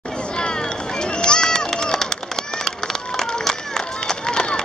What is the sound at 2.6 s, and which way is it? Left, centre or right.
Run, centre.